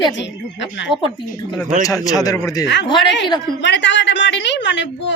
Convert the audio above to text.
আপনার ওপর দিয়ে ঢুকেছে। মানে ছাদের উপর দিয়ে। ঘরে কিরকম? মানে তালাটা মারেনি, মানে।